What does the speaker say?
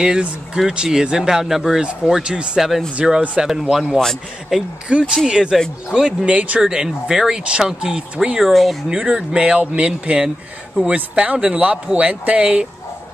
Is Gucci. His impound number is 4270711. And Gucci is a good-natured and very chunky 3-year-old neutered male min pin who was found in La Puente,